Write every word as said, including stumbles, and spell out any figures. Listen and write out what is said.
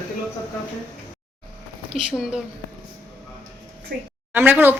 কি সুন্দর। আমরা এখন।